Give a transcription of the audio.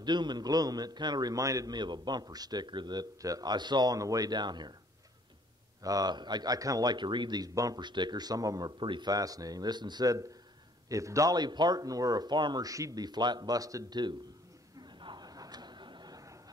Doom and gloom, it kind of reminded me of a bumper sticker that I saw on the way down here. I kind of like to read these bumper stickers. Some of them are pretty fascinating. This one said, "If Dolly Parton were a farmer, she'd be flat busted too."